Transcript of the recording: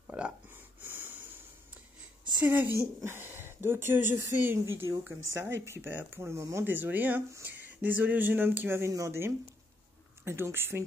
Voilà. C'est la vie. Donc, je fais une vidéo comme ça. Et puis, bah, pour le moment, désolée. Hein. Désolée au jeune homme qui m'avait demandé. Donc, je fais une